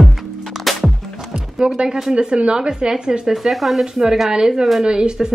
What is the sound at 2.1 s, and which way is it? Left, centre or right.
Speech, right.